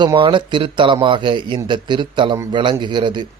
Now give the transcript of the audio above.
திருத்தலமாக இந்த திருத்தலம் விளங்குகிறது.